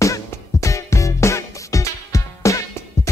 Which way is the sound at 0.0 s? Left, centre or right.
Left.